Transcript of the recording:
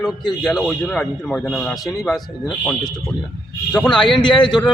কে গেল, ওই জন্য রাজনীতির ময়দানে আমরা আসিনি বা সেই জন্য কন্টেস্ট করি না। যখন আইএনডিআই জোটের।